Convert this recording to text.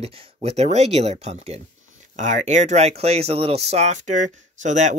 With a regular pumpkin. Our air dry clay is a little softer, so that